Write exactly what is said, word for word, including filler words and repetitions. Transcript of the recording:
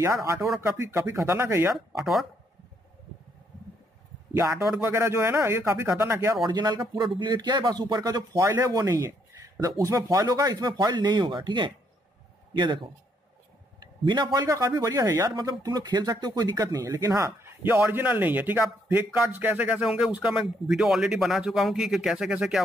यार art work काफी काफी खतरनाक है यार, आर्ट वर्क, ये आर्ट वर्क वगैरह जो है ना ये काफी खतरनाक है यार। ओरिजिनल का पूरा डुप्लीकेट किया है, बस ऊपर का जो फॉइल है वो नहीं है, मतलब उसमें फॉइल होगा, इसमें फॉइल नहीं होगा, ठीक है। ये देखो बिना फॉइल का काफी बढ़िया है यार, मतलब तुम लोग खेल सकते हो, कोई दिक्कत नहीं है। लेकिन हाँ ये ओरिजिनल नहीं है, ठीक है। आप फेक कार्ड्स कैसे कैसे होंगे उसका मैं वीडियो ऑलरेडी बना चुका हूँ कि कैसे कैसे क्या।